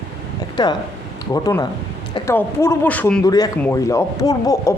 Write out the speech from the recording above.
একটা ঘটনা, একটা অপূর্ব সুন্দরী এক মহিলা, অপূর্ব।